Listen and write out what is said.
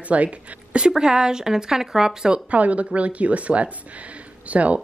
It's like super cash and it's kind of cropped, so it probably would look really cute with sweats. So